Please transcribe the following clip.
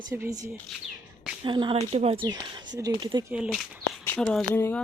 ভিজিয়ে। এখন 2:30 বাজে, সে ডিউটি থেকে এলো। রজনীগন্ধা।